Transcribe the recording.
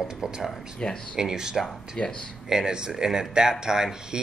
Multiple times. Yes. And you stopped. Yes. And at that time, he